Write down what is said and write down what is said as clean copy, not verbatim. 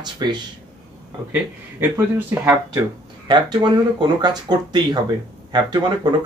Fish. ওকে, এরপর যেটা হচ্ছে have to. Have to মানে হলো কোনো কাজ করতেই হবে। Have to মানে কোনো